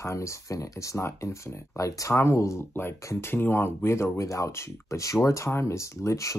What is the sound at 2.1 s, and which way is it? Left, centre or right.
Speech, left.